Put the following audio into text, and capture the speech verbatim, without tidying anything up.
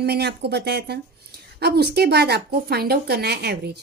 मैंने आपको बताया था। अब उसके बाद आपको फाइंड आउट करना है एवरेज।